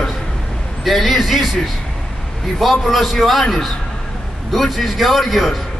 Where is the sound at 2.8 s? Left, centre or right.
Centre.